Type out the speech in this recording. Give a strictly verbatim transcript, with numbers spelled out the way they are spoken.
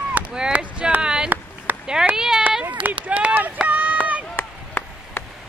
Where's John? There he is. Dig deep, John! John!